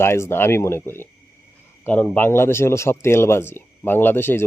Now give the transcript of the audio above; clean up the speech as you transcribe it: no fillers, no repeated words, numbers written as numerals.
জায়েজ না আমি মনে করি। কারণ বাংলাদেশে হলো সব তেলবাজি। বাংলাদেশে এই যে।